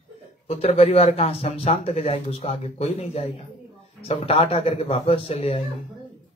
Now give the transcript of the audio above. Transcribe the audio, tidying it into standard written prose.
पुत्र परिवार कहाँ शमशान तक जाएंगे, उसका आगे कोई नहीं जाएगा, सब टाटा करके वापस चले आएंगे।